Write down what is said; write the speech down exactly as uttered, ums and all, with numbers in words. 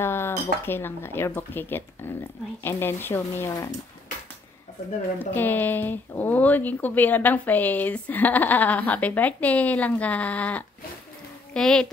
Uh, bouquet lang. Your bouquet get. And then show me your ano. Okay. Uy, ginkubira ng face. Happy birthday, Langga. Okay.